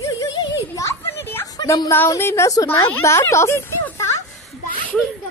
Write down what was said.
நான் வந்து என்ன சொன்னேன், பேட் ஆஃப்.